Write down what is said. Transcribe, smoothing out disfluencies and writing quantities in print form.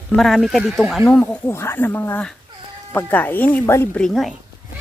Marami ka ditong ano, makukuha na mga pagkain. Iba libre nga eh.